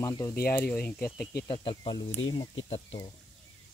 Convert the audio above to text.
Tomando diario, dicen que este quita hasta el paludismo, quita todo.